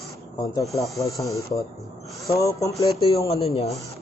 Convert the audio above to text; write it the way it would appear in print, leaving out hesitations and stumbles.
Counterclockwise ang ikot. So, kompleto yung ano niya.